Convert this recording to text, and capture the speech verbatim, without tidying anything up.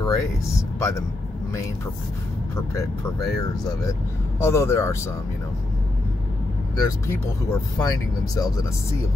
Grace by the main pur- pur- purveyors of it. Although there are some, you know, there's people who are finding themselves in a sea of